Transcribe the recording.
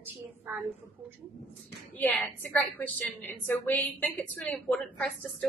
Tearfund reporting? Yeah, it's a great question. And so we think it's really important for us to still